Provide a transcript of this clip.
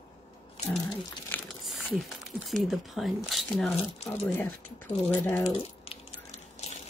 Let's see if you can see the punch. No, I'll probably have to pull it out.